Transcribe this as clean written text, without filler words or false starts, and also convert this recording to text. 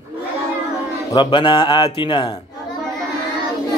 Rabbana atina.